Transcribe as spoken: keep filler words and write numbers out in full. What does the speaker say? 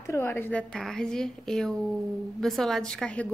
Quatro horas da tarde, eu... meu celular descarregou.